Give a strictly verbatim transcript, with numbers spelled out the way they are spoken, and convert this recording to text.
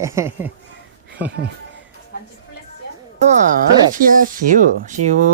반지 flex야? 어, 시야, 시우, 시우.